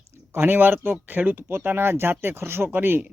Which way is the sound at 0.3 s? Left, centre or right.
Right.